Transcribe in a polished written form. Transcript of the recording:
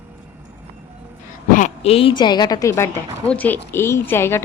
হ্যাঁ, এই জায়গাটাতে এবার দেখো যে এই জায়গাটা।